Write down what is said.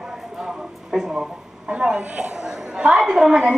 பேசுங்க பாப்போம். நல்லா வாழ்த்துக்கு ரொம்ப நன்றி.